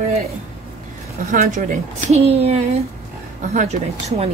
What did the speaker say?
110, 120.